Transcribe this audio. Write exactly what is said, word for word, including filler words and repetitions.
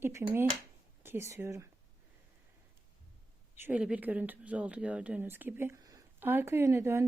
İpimi kesiyorum. Şöyle bir görüntümüz oldu gördüğünüz gibi. Arka yöne dön.